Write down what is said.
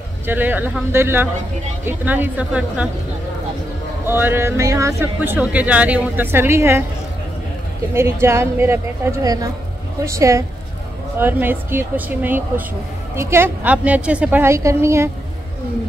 चले अल्हम्दुलिल्लाह, इतना ही सफ़र था और मैं यहाँ से खुश होके जा रही हूँ। तसल्ली है कि मेरी जान, मेरा बेटा जो है ना खुश है और मैं इसकी खुशी में ही खुश हूँ। ठीक है, आपने अच्छे से पढ़ाई करनी है।